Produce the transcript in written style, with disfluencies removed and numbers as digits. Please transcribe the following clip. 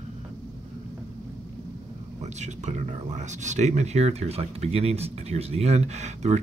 Let's just put in our last statement here. Here's like the beginning and here's the end. The